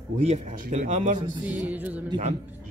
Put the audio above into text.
وهي في حقيقة الأمر في جزء من نعم.